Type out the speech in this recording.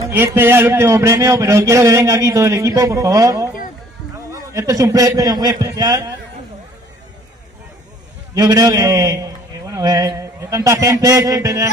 Y este ya es el último premio, pero quiero que venga aquí todo el equipo, por favor. Este es un premio muy especial. Yo creo que bueno, de tanta gente siempre tenemos.